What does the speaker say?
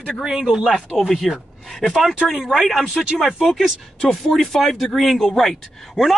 Degree angle left over here. If I'm turning right, I'm switching my focus to a 45-degree angle right. We're not